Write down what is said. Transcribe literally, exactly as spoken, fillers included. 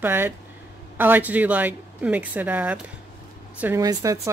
But I like to do like mix it up. So anyways, that's like.